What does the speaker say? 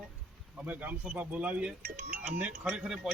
અમે ગામસભા બોલાવીએ, અમને ખરેખર.